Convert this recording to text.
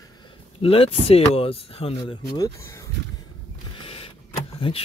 Let's see what's under the hood.